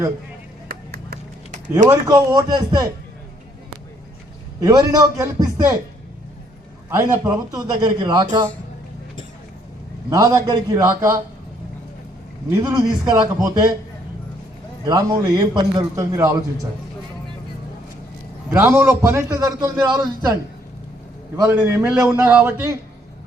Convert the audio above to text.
ఎవరికో ఓటేస్తే, ఎవరినో గెలిపిస్తే ఆయన ప్రభుత్వం దగ్గరికి రాక, నా దగ్గరికి రాక, నిధులు తీసుకురాకపోతే గ్రామంలో ఏం పని జరుగుతుంది మీరు ఆలోచించండి. గ్రామంలో పని ఎట్లా జరుగుతుంది మీరు ఆలోచించండి. ఇవాళ నేను ఎమ్మెల్యే ఉన్నా కాబట్టి.